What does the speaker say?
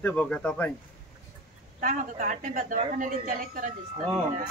ते बघता पाई। ता हो तो आटे बाद दवाखाने ले चले करा जस्ता।